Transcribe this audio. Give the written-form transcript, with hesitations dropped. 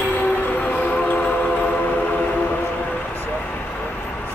(no speech)